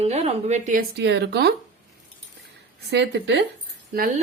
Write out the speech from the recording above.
ரொம்பவே டேஸ்டியா இருக்கும். சேர்த்துட்டு நல்லா